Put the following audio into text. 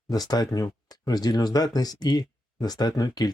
Достатню роздільну здатність і достатню кількість.